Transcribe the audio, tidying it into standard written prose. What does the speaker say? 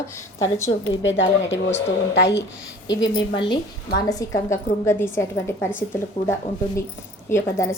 తరచూ విభేదాలు అనేటివి వస్తూ ఉంటాయి. ఇవి మిమ్మల్ని మానసికంగా కృంగదీసేటువంటి పరిస్థితులు కూడా ఉంటుంది. ఈ యొక్క ధనుసు.